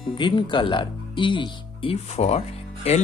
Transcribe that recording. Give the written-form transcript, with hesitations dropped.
Green color, E, E for